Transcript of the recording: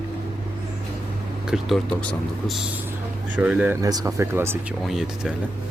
44.99. Şöyle Nescafe Klasik 17 TL.